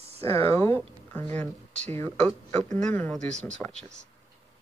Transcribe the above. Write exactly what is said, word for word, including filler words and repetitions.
So I'm going to open them and we'll do some swatches.